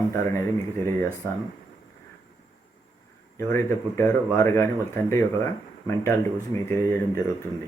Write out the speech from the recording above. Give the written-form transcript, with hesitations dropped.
ఉంటారనేది మీకు తెలియజేస్తాను. ఎవరైతే పుట్టారో వారు కానీ వాళ్ళ తండ్రి యొక్క మెంటాలిటీ గురించి మీకు తెలియజేయడం జరుగుతుంది.